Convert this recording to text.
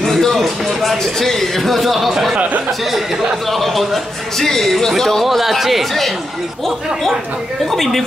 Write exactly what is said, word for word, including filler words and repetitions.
チーム友達。チーム友達。おおおかみ。